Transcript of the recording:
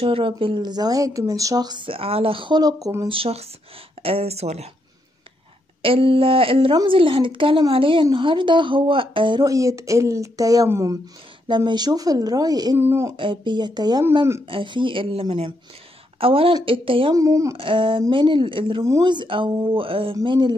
بالزواج من شخص على خلق ومن شخص صالح. الرمز اللي هنتكلم عليه النهاردة هو رؤية التيمم. لما يشوف الرأي انه بيتيمم في المنام. اولا التيمم من الرموز أو من.